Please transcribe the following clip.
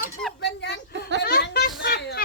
เป็นยังเป็นยัง